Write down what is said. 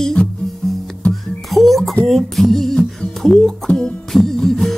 ポコピポコピ。